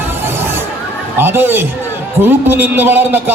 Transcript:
അതെ, കൂട്ടുനിന്ന് വളർന്ന.